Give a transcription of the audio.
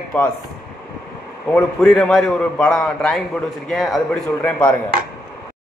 Pass. உங்களுக்கு புரிகிற மாதிரி ஒரு படம் டிராயிங் போட்டு வச்சுருக்கேன், அதுபடி சொல்கிறேன் பாருங்கள்.